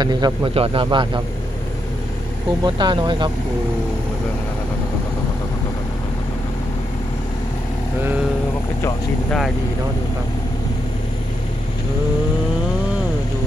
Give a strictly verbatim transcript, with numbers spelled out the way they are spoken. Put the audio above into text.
อันนี้ครับมาจอดหน้าบ้านครับ คูโบต้าน้อยครับโอ้ เออมันก็เจาะดินได้ดีเนาะดูครับ เออดู